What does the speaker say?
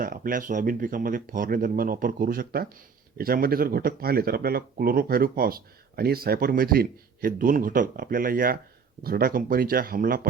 आपल्या सोयाबीन पिकामध्ये फवारणी दरम्यान वापर करू शकता. याच्यामध्ये जर घटक पाहिले तर आपल्याला क्लोरोफायरोफॉस आणि सायपरमेथ्रिन हे दोन घटक आपल्याला या घरडा कंपनीच्या हमला.